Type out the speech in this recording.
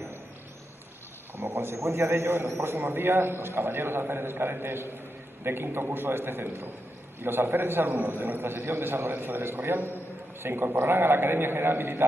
Como consecuencia de ello, en los próximos días, los caballeros alféreces cadetes de quinto curso de este centro y los alféreces alumnos de nuestra sección de San Lorenzo del Escorial se incorporarán a la Academia General Militar.